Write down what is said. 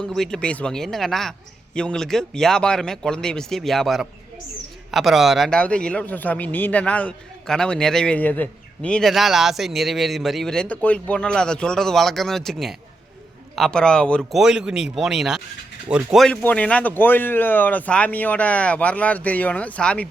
வீட்டில் பேசுவாங்க, என்னங்கன்னா இவங்களுக்கு வியாபாரமே குழந்தை வசதியே வியாபாரம். அப்புறம் ரெண்டாவது இளவரச சாமி நீண்ட நாள் கனவு நிறைவேறியது, நீண்ட நாள் ஆசை நிறைவேறியது மாதிரி. இவர் எந்த கோயிலுக்கு போனாலும் அதை சொல்கிறது வழக்கம்னு வச்சுக்கோங்க. அப்புறம் ஒரு கோயிலுக்கு நீங்கள் போனீங்கன்னா, அந்த கோயிலோட சாமியோட வரலாறு தெரியணும். சாமி.